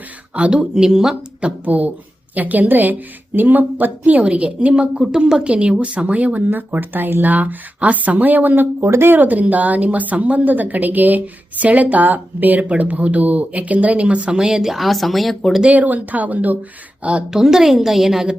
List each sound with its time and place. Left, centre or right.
0.3 s speech: right
0.6 s a woman's voice: centre
1.6 s a woman's voice: right
6.5 s a woman's voice: right
8.8 s speech: right
9.1 s a woman's voice: right; by 15.4 s centre
15.7 s a woman's voice: right
17.3 s a woman's voice: centre